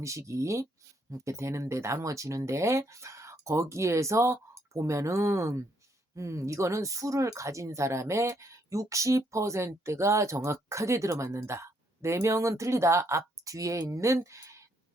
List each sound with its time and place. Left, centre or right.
0.0 s speech: right